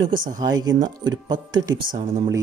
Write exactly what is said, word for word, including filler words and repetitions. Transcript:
ഇതൊക്കെ സഹായിക്കുന്ന ഒരു പത്ത് ടിപ്സാണ് നമ്മൾ.